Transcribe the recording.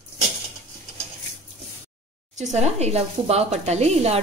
చూసారా, ఇలా ఉప్పు బాగా పట్టాలి. ఇలా.